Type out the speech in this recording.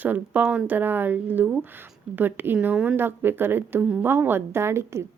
ಸ್ವಲ್ಪ ಒಂಥರ ಅಳ್ಳು. ಬಟ್ ಇನ್ನೂ ಒಂದು ಹಾಕ್ಬೇಕಾದ್ರೆ ತುಂಬ ಒದ್ದಾಡಿ.